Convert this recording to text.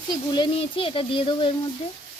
গুলে নিয়েছি, এটা দিয়ে দেবো এর মধ্যে।